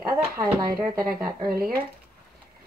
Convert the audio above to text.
Other highlighter that I got earlier.